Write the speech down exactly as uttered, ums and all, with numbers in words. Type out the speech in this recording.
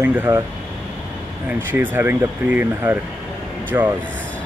Her, and she is having the prey in her jaws.